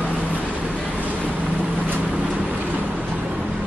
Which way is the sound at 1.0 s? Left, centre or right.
Right.